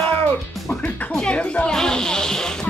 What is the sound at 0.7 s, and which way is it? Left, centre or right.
Speech, left.